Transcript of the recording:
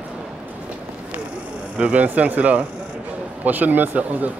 Le 25, c'est là. Hein? Prochaine messe, c'est à 11h.